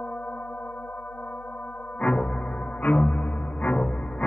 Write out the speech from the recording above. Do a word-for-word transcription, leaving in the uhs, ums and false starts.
(no speech)